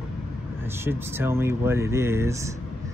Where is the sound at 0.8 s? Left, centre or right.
Centre.